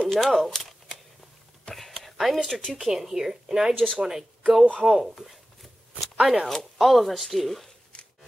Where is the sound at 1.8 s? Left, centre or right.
Centre.